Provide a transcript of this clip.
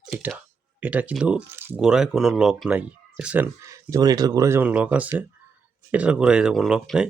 এটা এটা কিন্তু গোড়ায় কোনো লক নাই, দেখছেন? যেমন এটার গোড়ায় যেমন লক আছে, এটার গোড়ায় যেমন লক নাই।